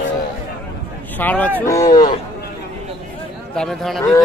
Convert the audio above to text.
ষাঁড় বাছুর, দামে ধারণা দিতে।